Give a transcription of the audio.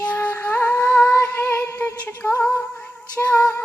चाहा है तुझको।